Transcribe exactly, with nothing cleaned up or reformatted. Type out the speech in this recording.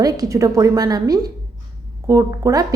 কিছুটা পরিমাণ আমি কোট করা।